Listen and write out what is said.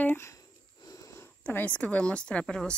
Então é isso que eu vou mostrar pra vocês.